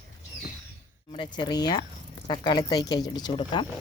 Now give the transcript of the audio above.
നമ്മുടെ ചെറിയ തക്കാളി തൈക്ക് അടിച്ചു കൊടുക്കാം.